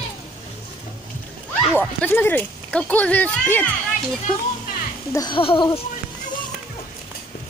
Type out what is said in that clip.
О, посмотри, какой велосипед. Да уж.